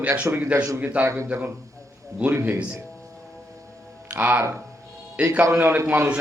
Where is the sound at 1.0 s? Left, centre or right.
Right.